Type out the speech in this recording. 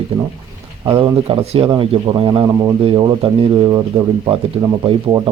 வைக்கணும். அதை வந்து கடைசியாக தான் வைக்க போகிறோம். ஏன்னா நம்ம வந்து எவ்வளோ தண்ணீர் வருது அப்படின்னு பார்த்துட்டு நம்ம பைப்பு ஓட்ட.